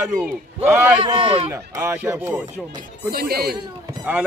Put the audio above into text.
Hayi bona. Hayi ke bona. Sondela.